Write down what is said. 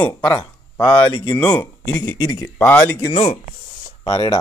പറ, പാലിക്കുന്നു. ഇരിക്ക് ഇരിക്ക്, പാലിക്കുന്നു പറയടാ.